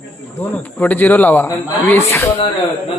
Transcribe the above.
पुढे झिरो लावा, 20.